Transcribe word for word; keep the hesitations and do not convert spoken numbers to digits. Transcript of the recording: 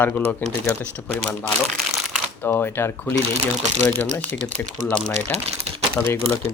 তারগুলো কিন্তু যথেষ্ট পরিমাণ ভালো। তো এটা আর খুলিনি, যেহেতু প্রয়োজন নয় সেক্ষেত্রে খুললাম না এটা। তবে এগুলো কিন্তু।